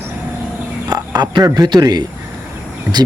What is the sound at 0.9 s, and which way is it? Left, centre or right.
Speech, right.